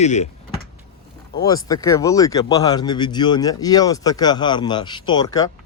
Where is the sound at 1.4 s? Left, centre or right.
Centre.